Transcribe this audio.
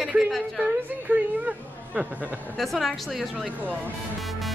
Cream, frozen cream. This one actually is really cool.